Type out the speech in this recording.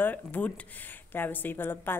বুট। তাৰপিছত এইফালে।